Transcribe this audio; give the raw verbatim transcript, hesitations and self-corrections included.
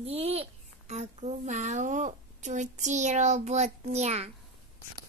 Ini aku mau cuci robotnya.